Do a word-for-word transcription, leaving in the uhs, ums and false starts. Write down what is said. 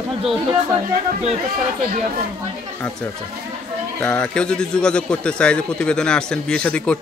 এখন যৌতুক চাই, যৌতুক ছাড়া কে বিয়ে করবে? আচ্ছা আচ্ছা, তা কেউ যদি যোগাযোগ করতে চায় যে প্রতিবেদনে আসছেন বিয়ে শাদী করতে।